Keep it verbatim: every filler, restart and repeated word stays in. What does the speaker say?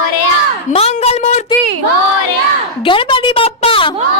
Mangal Murti, Ganpati Bappa.